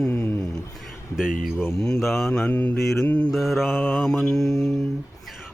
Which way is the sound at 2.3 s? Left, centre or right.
Centre.